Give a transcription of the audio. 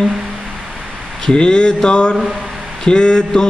खेत और खेतों।